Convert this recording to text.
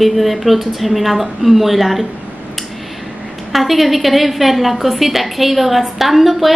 Vídeo de productos terminados muy largo. Así que si queréis ver las cositas que he ido gastando, pues.